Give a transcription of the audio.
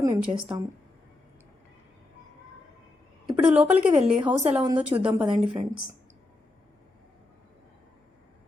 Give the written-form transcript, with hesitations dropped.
మేము చేస్తాము. ఇప్పుడు లోపలికి వెళ్ళి హౌస్ ఎలా ఉందో చూద్దాం పదండి ఫ్రెండ్స్.